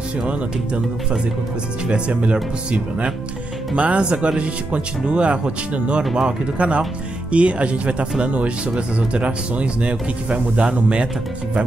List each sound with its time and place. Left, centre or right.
1.9 s speech: right
3.7 s speech: right
4.0 s speech: right